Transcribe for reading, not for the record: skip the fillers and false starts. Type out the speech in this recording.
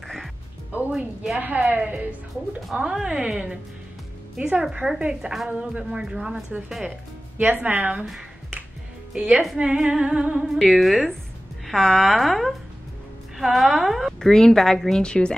Oh yes, hold on. These are perfect to add a little bit more drama to the fit. Yes, ma'am. Yes, ma'am. Shoes, huh? Huh? Green bag, green shoes,